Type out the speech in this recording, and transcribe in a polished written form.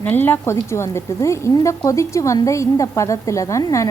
நல்லா கொதிச்சு வந்துட்டுது. இந்த கொதிச்சு வந்த இந்த பதத்தில் தான் நான்.